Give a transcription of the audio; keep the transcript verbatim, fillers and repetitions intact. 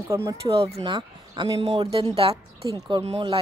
করবো টুয়েলভ না, আমি মোর দেন that think করবো।